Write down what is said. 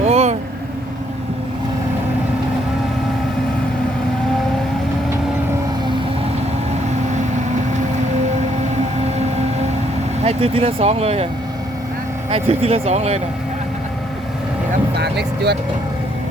อ้ ให้ถือทีละสองเลยอะ ให้ถือทีละสองเลยนะ นี่ครับฝากเล็กสจวต